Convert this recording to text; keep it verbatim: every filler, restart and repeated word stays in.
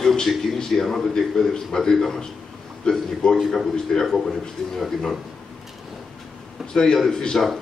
Ξεκίνησε η ανώτατη εκπαίδευση στην πατρίδα μας, το Εθνικό και Καποδιστριακό Πανεπιστήμιο Αθηνών. Στα οι αδελφοί Ζάχου.